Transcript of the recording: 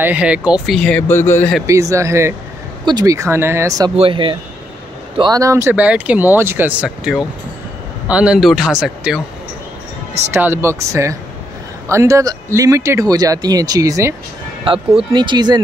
चाय है, कॉफ़ी है, बर्गर है, पिज़्ज़ा है, कुछ भी खाना है, सबवे है, तो आराम से बैठ के मौज कर सकते हो, आनंद उठा सकते हो। स्टारबक्स है, अंदर लिमिटेड हो जाती हैं चीज़ें, आपको उतनी चीज़ें।